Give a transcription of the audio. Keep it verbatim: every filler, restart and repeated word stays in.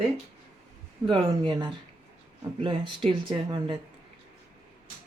ते गाळून घेणार आपल्या स्टीलच्या भांड्यात.